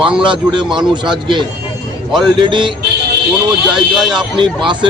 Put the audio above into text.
বাংলা জুড়ে মানুষ আজকে অলরেডি কোনো জায়গায় আপনি বাসে।